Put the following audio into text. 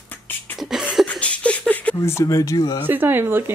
At least it made you laugh. She's not even looking.